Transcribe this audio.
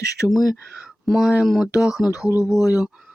що ми маємо дах над головою.